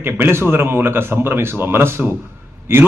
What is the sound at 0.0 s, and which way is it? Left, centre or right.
A man's voice, right.